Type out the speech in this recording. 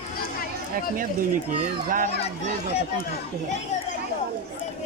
এক মেয়াদ 2 মিনিট, যার যে যতক্ষণ থাকতে হয়।